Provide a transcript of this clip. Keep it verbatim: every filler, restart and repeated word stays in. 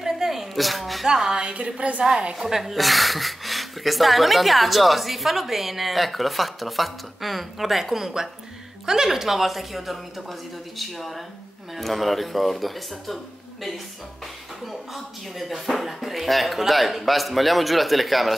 Prendendo? Dai, che ripresa è quella? Perché stavo Dai, non mi piace così, fallo bene. Ecco, l'ho fatto, l'ho fatto. Mm, vabbè, comunque. Quando è l'ultima volta che io ho dormito quasi dodici ore? Non me lo, non me lo ricordo. È stato bellissimo. Comunque, oddio, mi dobbiamo fare la crema. Ecco, dai, basta, molliamo giù la telecamera.